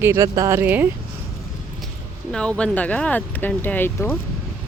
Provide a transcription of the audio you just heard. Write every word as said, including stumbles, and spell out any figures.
ಇರೋ ದಾರಿ. ನಾವು ಬಂದಾಗ ಹತ್ತು ಗಂಟೆ ಆಯಿತು.